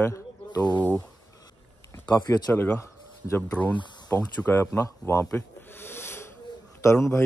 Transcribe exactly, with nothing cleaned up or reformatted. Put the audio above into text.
तो काफ़ी अच्छा लगा जब ड्रोन पहुंच चुका है अपना वहाँ पे। तरुण भाई।